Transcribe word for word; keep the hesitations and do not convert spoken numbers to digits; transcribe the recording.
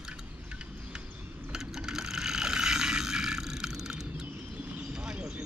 Años.